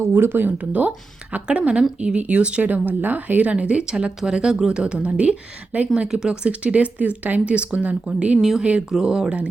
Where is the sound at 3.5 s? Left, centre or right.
Right.